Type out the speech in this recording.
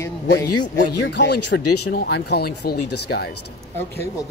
What you're calling traditional, I'm calling fully disguised. Okay, well.